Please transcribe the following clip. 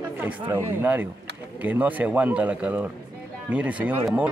Extraordinario, que no se aguanta la calor. Mire, señor, amor.